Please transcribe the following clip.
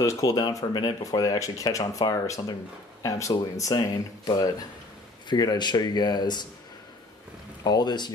Those cool down for a minute before they actually catch on fire or something absolutely insane, but I figured I'd show you guys all this.